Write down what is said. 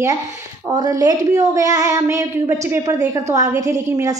है। और लेट भी हो गया है हमें, क्योंकि बच्चे पेपर देकर तो आ गए थे, लेकिन मेरा।